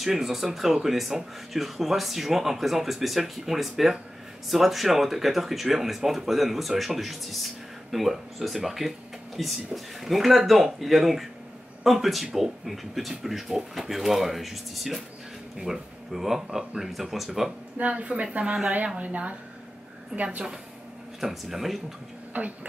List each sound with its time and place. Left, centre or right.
0.0 s speech: centre
17.7 s speech: right
18.9 s speech: right
21.2 s speech: centre
22.3 s speech: right